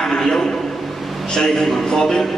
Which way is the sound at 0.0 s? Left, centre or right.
Centre.